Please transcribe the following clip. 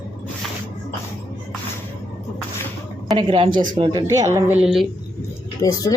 Grind చేసుకున్నటువంటి అల్లం వెల్లుల్లి పేస్టుని.